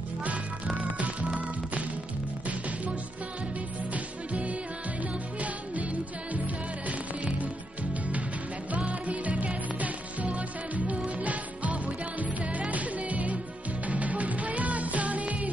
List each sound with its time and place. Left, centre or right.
0.9 s music: right
3.9 s music: right
8.7 s music: right